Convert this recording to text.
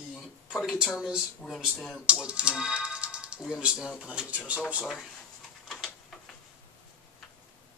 The predicate term is. We understand what I need to turn this off, sorry.